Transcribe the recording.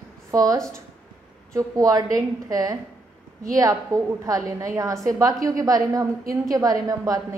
First जो quadrant है ये आपको उठा लेना है यहाँ से, बाकियों के बारे में हम, इनके बारे में हम बात नहीं।